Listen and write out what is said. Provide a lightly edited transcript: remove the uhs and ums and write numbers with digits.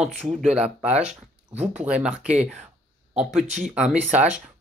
En dessous de la page, vous pourrez marquer en petit un message.